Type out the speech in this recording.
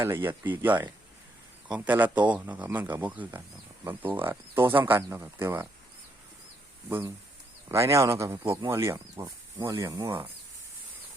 ละเอียดปลีกย่อย ของแต่ละโตเนาะครับมันก็บ่คือกันเนาะครับบางโตอาจโตซ้ำกันเนาะครับแต่ว่า เบิ่ง หลายแนวเนาะครับพวกงัวเลี้ยงพวกงัวเลี้ยงงัว